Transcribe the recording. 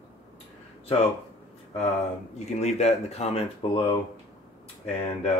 So you can leave that in the comments below, and